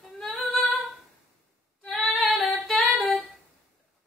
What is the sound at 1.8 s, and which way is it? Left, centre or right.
Female singing, left.